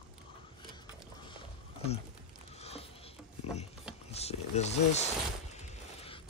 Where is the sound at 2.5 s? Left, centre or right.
Centre.